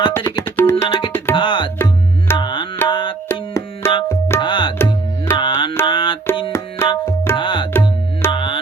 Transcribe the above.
তেরে কেটে তুন্না না কেটে ধা দিন না না তিন্না ধা দিন না না তিন্না ধা দিন না।